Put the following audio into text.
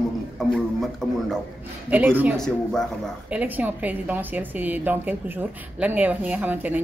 Amul mag, amul ndaw. Di ko remercier bu baax a baax. Élection présidentielle, c'est dans quelques jours. Lan ngay wax ñi nga xamante ne?